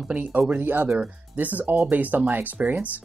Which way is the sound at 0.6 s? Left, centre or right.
Right.